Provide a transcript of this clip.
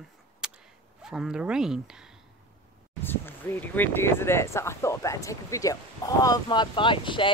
from the rain. It's really windy, isn't it? So I thought I'd better take a video of my bike shed.